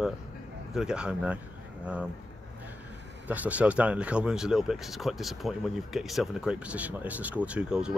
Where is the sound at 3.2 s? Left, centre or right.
Centre.